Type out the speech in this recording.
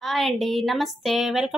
Hi అండి, నమస్తే. Welcome.